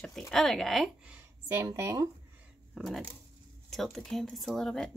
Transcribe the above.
Up the other guy, same thing. I'm gonna tilt the canvas a little bit.